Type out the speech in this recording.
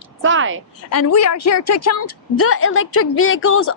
Zai. And we are here to count the electric vehicles.